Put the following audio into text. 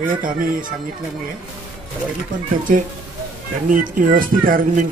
वेळेत आम्ही सांगितल्यामुळे तरी पण त्यांनी इतकी व्यवस्थित अरेंजमेंट.